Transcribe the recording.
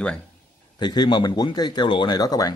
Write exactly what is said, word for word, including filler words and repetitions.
Các bạn. Thì khi mà mình quấn cái keo lụa này đó các bạn.